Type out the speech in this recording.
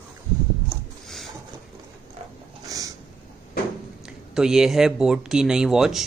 तो ये है बोट की नई वॉच।